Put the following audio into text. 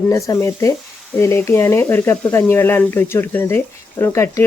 സമയത്ത് ഇതിലേക്ക് ഞാൻ ഒരു കപ്പ് കഞ്ഞിവെള്ളമാണ് ഒഴിച്ചു കൊടുക്കുന്നത്. നമ്മൾ കട്ടി.